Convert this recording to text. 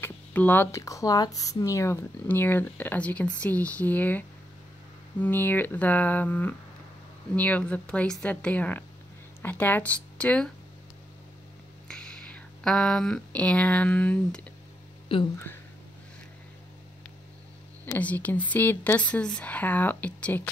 blood clots near, as you can see here, near the place that they are attached to. And ooh, as you can see, this is how it takes.